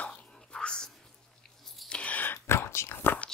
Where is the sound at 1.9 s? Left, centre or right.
Left.